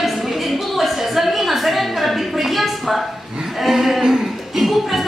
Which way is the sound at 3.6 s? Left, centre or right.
Centre.